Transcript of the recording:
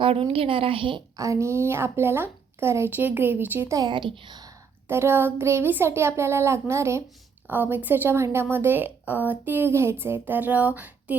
काढून घेणार आहे आणि आपल्याला करायची आहे ग्रेव्हीची तयारी. तर ग्रेव्हीसाठी आपल्याला लागणार आहे मिक्सरच्या भांड्यामध्ये तीळ घ्यायचे आहे. तर तीळ.